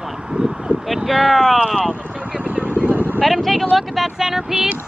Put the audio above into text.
Good girl. Let him take a look at that centerpiece.